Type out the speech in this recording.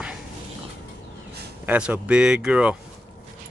That's a big girl.